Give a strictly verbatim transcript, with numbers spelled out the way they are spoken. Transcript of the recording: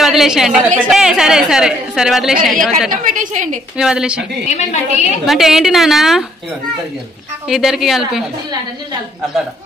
వదిలేసేయండి. సరే సరే సరే వదిలేసేయండి, వదిలేసేయండి. అంటే ఏంటి నాన్న ఇద్దరికి కలిపి.